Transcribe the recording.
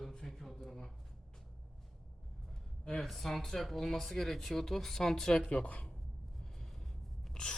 Çünkü o duruma. Evet, soundtrack olması gerekiyordu. Soundtrack yok.